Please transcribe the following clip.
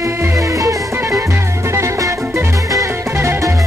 (no speech)